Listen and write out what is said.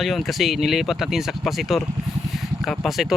Yun kasi nilipat natin sa kapasitor. Kapasitor.